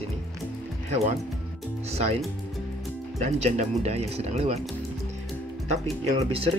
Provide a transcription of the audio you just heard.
Sini, hewan, sign, dan janda muda yang sedang lewat. Tapi yang lebih sering